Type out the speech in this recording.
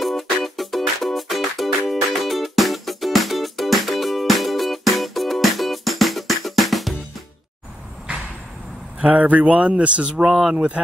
Hi everyone, this is Ron with